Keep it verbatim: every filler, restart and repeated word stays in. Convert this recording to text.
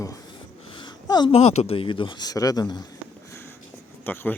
У нас багато де є відео зсередини. Так.